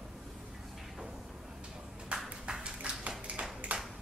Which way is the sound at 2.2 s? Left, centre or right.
Centre.